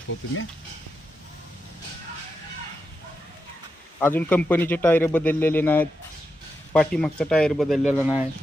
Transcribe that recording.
हो तुम्ही. अजून कंपनीचे टायर बदललेले नाहीत, पाठीमागचा टायर बदललेला नाही.